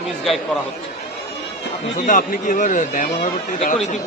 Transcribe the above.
Misguide করা হচ্ছে। আপনি কি এবার ডায়মন্ড হারবার থেকে দেখুন,